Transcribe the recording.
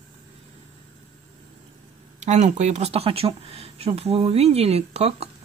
А ну-ка, я просто хочу, чтобы вы увидели, как